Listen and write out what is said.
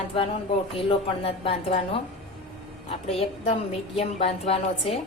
બાંધવાનો, બહુ ઢીલો પણ નથી બાંધવાનો, આપણે એકદમ મીડિયમ બાંધવાનો છે.